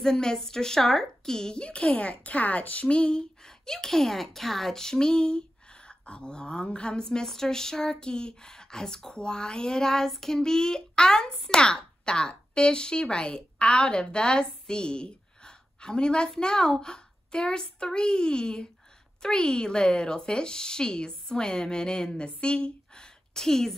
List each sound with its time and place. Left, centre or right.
0.0 s a woman's voice: centre